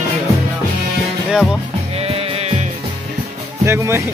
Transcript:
दे आब' दे गुमै।